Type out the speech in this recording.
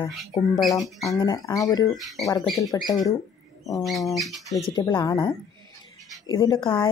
കുമ്പളം, അങ്ങനെ ആ ഒരു വർഗത്തിൽപ്പെട്ട ഒരു വെജിറ്റബിളാണ്. ഇതിന്റെ കായ.